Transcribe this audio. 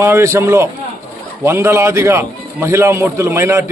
సమావేశంలో వందలాదిగా మహిళా మూర్తులు, మైనార్టీ.